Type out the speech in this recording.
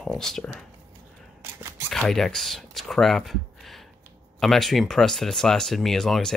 Holster. Kydex. It's crap. I'm actually impressed that it's lasted me as long as it